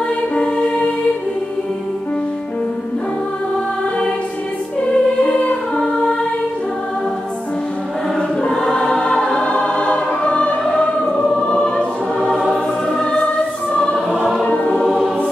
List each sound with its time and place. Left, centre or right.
0.4 s music: left
4.8 s music: left
8.5 s choir: centre
11.4 s music: centre
13.0 s choir: centre
14.4 s choir: left